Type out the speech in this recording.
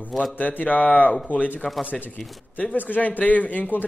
Eu vou até tirar o colete e o capacete aqui. Teve vez que eu já entrei e encontrei.